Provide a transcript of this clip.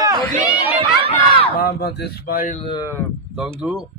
Muhammad Ismail Dandu.